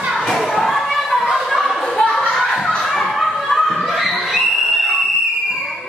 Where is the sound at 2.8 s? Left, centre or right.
Centre.